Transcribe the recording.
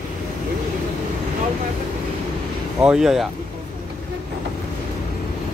Oh iya ya.